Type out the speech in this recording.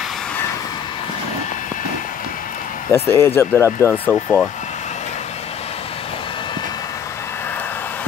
That's the edge up that I've done so far.